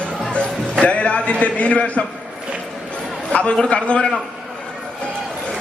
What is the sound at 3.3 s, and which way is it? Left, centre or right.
Speech, left.